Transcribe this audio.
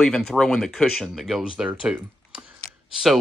Even throw in the cushion that goes there too. So